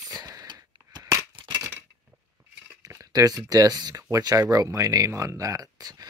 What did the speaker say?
There's a disc, which I wrote my name on that.